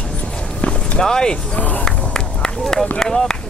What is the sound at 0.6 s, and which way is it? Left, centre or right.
Music, left.